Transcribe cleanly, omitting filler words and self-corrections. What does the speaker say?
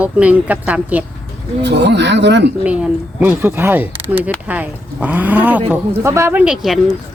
61 กับ 37 สองหางเท่านั้น แม่น มื้อสุดท้าย มื้อสุดท้าย อ้าว เพราะว่ามันก็เขียน